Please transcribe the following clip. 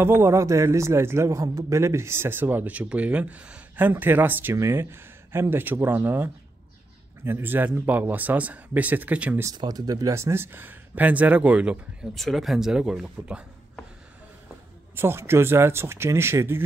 Əlavə olaraq, dəyərli izləyicilər, baxın, bu belə bir hissəsi vardır ki, bu evin həm teras kimi, həm də ki buranı, yəni üzərini bağlasaz, besetka kimi istifadə edə bilərsiniz. Pəncərə qoyulub, yəni çölə pəncərə qoyulub burada. Çox gözəl, çox geniş evdir.